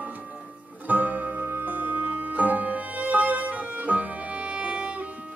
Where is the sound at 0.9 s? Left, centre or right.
Right.